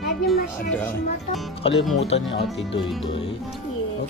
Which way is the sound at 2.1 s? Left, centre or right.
Left.